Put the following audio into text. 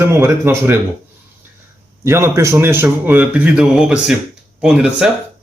Будемо варити нашу рибу. Я напишу нижче під відео в описі повний рецепт.